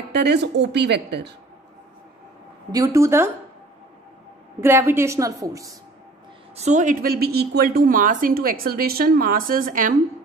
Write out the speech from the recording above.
Vector is OP vector due to the gravitational force. So it will be equal to mass into acceleration. Mass is m.